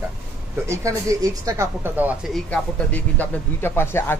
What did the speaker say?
তো এইখানে যে এক্সট্রা কাপড়টা দেওয়া আছে, এই কাপড়টা দিয়ে কিন্তু আপনি দুইটা পাশে।